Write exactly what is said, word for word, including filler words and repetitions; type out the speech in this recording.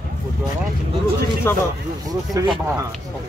Gurdwara Guru Singh Sabha. Guru Singh Sabha.